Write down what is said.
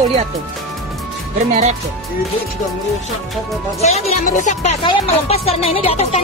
Lihat tuh. Bermerek tuh. Ibu sudah merusak. Saya tidak merusak, Pak. Saya melepas karena ini di atas tanah.